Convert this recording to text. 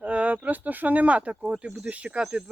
Просто що нема такого, ти будеш чекати.